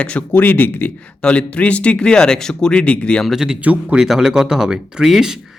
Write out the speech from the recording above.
120 degree. তাহলে 30 degree আর 120 degree আমরা যদি যোগ করি তাহলে কত হবে? 30।